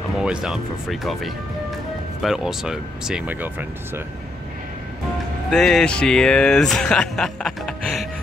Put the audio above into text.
I'm always down for free coffee, but also seeing my girlfriend, so. There she is.